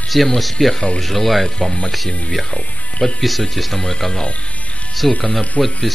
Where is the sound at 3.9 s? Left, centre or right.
Left.